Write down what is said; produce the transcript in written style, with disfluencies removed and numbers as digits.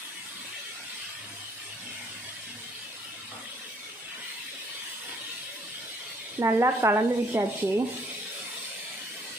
நல்லா கலந்து விட்டாச்சு.